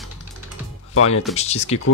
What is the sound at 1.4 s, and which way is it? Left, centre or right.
Speech, centre.